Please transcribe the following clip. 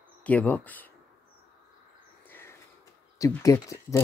gearbox to get the